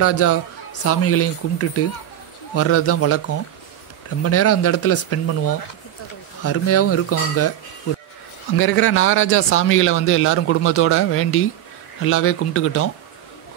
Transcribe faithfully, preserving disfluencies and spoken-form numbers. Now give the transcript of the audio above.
ராஜா சாமிகளையும் கும்பிட்டுட்டு வர்றது தான் வழக்கம். ரொம்ப நேரம் அந்த இடத்துல ஸ்பெண்ட் பண்ணுவோம். அருமையாகவும் இருக்கும். அங்கே அங்கே இருக்கிற நாகராஜா சாமிகளை வந்து எல்லோரும் குடும்பத்தோடு வேண்டி நல்லாவே கும்பிட்டுக்கிட்டோம்.